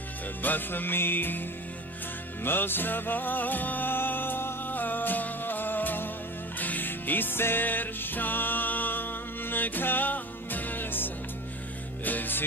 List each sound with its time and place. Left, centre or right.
0.4 s music: left
2.4 s music: left